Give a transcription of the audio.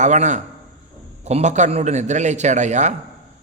రావణ, కుంభకర్ణుడు నిద్రలేచాడయ్యా.